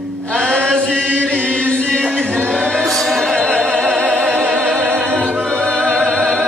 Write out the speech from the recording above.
As it is in heaven.